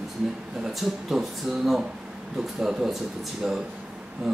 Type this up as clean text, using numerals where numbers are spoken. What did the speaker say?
ですね。だからちょっと普通のドクターとはちょっと違う。